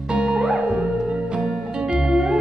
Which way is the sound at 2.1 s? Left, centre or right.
Centre.